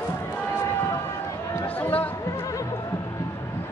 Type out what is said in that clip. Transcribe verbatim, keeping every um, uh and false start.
Ils sont là.